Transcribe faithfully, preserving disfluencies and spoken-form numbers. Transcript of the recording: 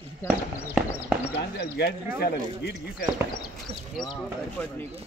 గీటు గీసేయాలి, గీటు గీసేయాలి. సరిపోద్ది నీకు.